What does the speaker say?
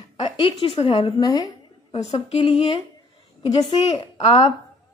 एक चीज़ का ध्यान रखना है सबके लिए कि जैसे आप।